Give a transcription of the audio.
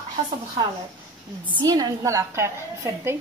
حسب الخليط. التزيين عندنا العقيق الفضي.